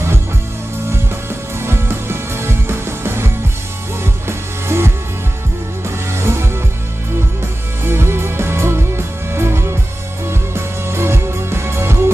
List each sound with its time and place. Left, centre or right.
1.6 s music: right
4.3 s music: right
7.8 s music: right